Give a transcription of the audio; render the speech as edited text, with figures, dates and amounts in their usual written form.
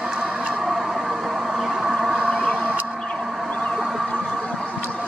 (no speech)